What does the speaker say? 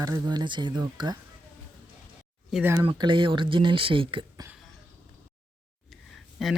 ഇതുപോലെ ചെയ്ത് നോക്കുക. ഇതാണ് മക്കളെ ഒറിജിനൽ ഷേക്ക്. ഞാൻ.